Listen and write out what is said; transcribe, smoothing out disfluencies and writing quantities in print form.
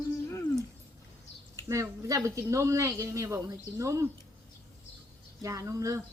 แม่จะไปกินนมแน่กินแม่บอกให้กินนม อย่านมเลย